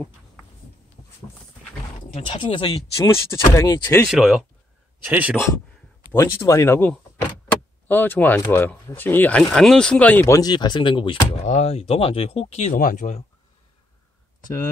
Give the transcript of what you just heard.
차 중에서 이 직물 시트 차량이 제일 싫어요. 제일 싫어. 먼지도 많이 나고, 정말 안 좋아요. 지금 이 앉는 순간 이 먼지 발생된 거 보십시오. 아, 너무 안 좋아요. 호흡기 너무 안 좋아요. 자.